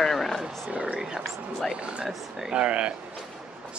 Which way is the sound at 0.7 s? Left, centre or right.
Right.